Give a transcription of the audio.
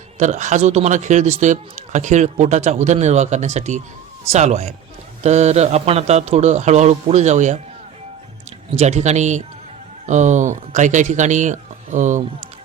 तर हा जो तुम्हाला खेळ दिसतोय, हा खेळ पोटाचा उदरनिर्वाह करण्यासाठी चालू आहे. तर आपण आता थोडं हळूहळू पुढे जाऊया, ज्या ठिकाणी काही काही ठिकाणी.